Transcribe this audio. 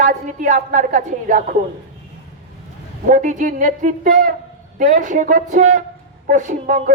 রাজনীতি আপনার কাছেই রাখুন। মোদিজির নেতৃত্বে দেশ এগোচ্ছে, পশ্চিমবঙ্গ।